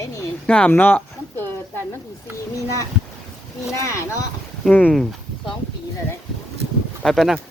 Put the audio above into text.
นี่ งามเนาะ มันเกิดกันวันที่ 4 มีนา มีนาเนาะ 2 ปีแล้วเด้ ไป ไปนะ